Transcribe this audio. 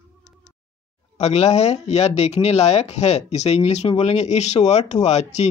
अगला है, यह देखने लायक है। इसे इंग्लिश में बोलेंगे it's worth watching.